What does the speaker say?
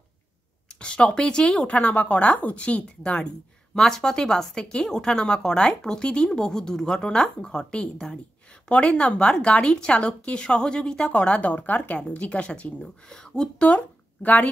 স্টপেজেই ওঠানামা করা উচিত দাঁড়ি। মাঝপথে বাস থেকে ওঠানামা করায় প্রতিদিন বহু দুর্ঘটনা ঘটে দাঁড়ি। পরের নাম্বার, গাড়ির চালককে সহযোগিতা করা দরকার কেন? জিজ্ঞাসা চিহ্ন। উত্তর, গাড়ির